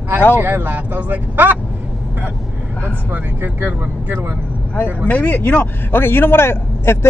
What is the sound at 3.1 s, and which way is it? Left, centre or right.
Speech, right.